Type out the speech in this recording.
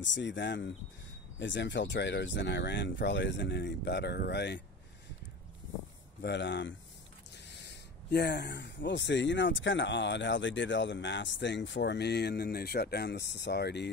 See them as infiltrators in Iran probably isn't any better, right? But, yeah, we'll see. You know, it's kind of odd how they did all the mass thing for me, and then they shut down the society.